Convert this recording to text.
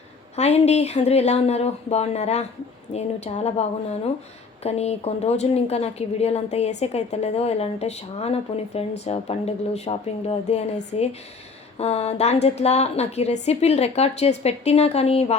Hi అండి, అందరూ ఎలా ఉన్నారు? బాగున్నారా? నేను చాలా బాగున్నాను. కానీ కొన్ని రోజులు ఇంకా నాకు ఈ వీడియోలు అంతా వేసేకైతలేదో, ఎలా అంటే చాలా పోనీ ఫ్రెండ్స్, పండుగలు, షాపింగ్లు అదే అనేసి. దాని జట్ల నాకు ఈ రెసిపీలు రికార్డ్ చేసి పెట్టినా కానీ.